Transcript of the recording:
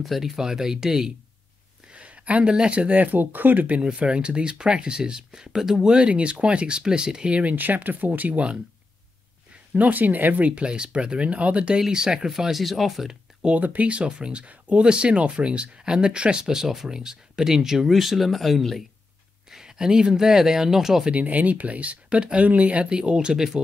35 AD. And the letter therefore could have been referring to these practices, but the wording is quite explicit here in chapter 41. Not in every place, brethren, are the daily sacrifices offered, or the peace offerings, or the sin offerings, and the trespass offerings, but in Jerusalem only. And even there they are not offered in any place, but only at the altar before